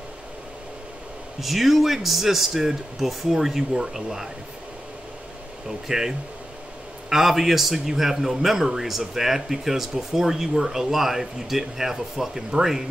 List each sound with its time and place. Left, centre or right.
1.4 s a man's voice: centre
5.9 s a man's voice: centre